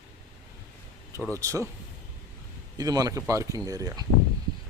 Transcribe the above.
చూడవచ్చు. ఇది మనకి పార్కింగ్ ఏరియా.